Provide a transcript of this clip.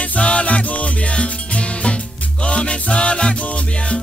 Comenzó la cumbia, comenzó la cumbia.